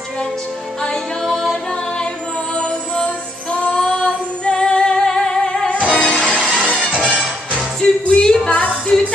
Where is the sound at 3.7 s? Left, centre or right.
Centre.